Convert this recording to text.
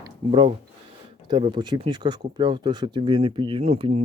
Брав в тебе подшипничка ж купляв, той, що тобі не підійшов, ну,